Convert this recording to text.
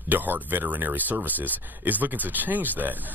DeHart Veterinary Services is looking to change that